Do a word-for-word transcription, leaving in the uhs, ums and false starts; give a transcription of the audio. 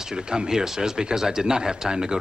You to come here, sir, is because I did not have time to go.